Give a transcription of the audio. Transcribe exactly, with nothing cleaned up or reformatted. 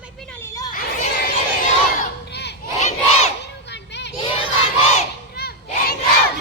அமைப்பினுள்ளிலும் இன்று தீர்வு காண்பேன். என்றும்.